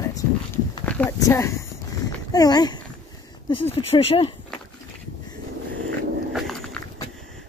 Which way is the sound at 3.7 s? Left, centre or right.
Left.